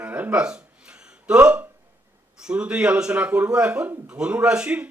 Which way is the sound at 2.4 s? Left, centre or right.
Centre.